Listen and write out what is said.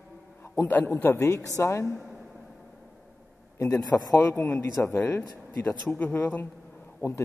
Und ein Unterwegssein in den Verfolgungen dieser Welt, die dazugehören, und